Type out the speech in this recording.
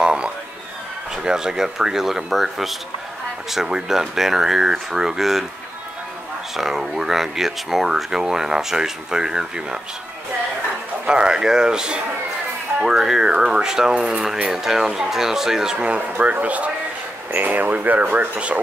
Mama. So guys, they got a pretty good looking breakfast. Like I said, we've done dinner here. It's real good. So we're gonna get some orders going, and I'll show you some food here in a few minutes. All right, guys, we're here at Riverstone in Townsend, Tennessee this morning for breakfast, and we've got our breakfast.